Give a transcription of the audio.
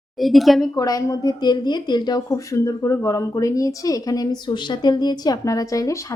এইদিকে আমি কড়াইয়ের মধ্যে তেল দিয়ে তেলটাও খুব সুন্দর করে গরম করে নিয়েছি। এখানে আমি সর্ষা তেল দিয়েছি, আপনারা চাইলে।